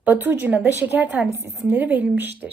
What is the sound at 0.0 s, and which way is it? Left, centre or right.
A woman's voice, right.